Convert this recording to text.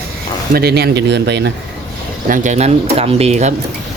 ไม่ได้แน่นจนเกินไปนะ หลังจากนั้นกำเบรกครับ